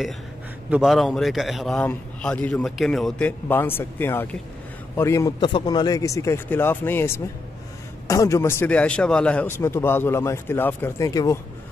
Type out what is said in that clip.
दोबारा उम्रे का एहराम हाजी जो मक्के में होते बांध सकते हैं आके, और ये मुत्तफ़क़ुन अलैह, किसी का इख्तिलाफ़ नहीं है इसमें। जो मस्जिद आयशा वाला है उसमें तो बाज़ उलमा इख्तिलाफ़ करते हैं कि वो।